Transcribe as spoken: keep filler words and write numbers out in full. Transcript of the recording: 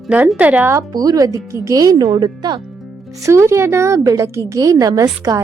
ನಂತರ ಪೂರ್ವ ದಿಕ್ಕಿಗೆ ನೋಡುತ್ತಾ ಸೂರ್ಯನ ಬೆಳಕಿಗೆ ನಮಸ್ಕಾರ.